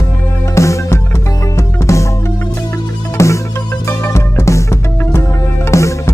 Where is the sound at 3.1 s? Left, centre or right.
Left.